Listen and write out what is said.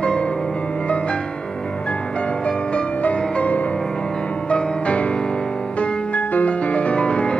(no speech)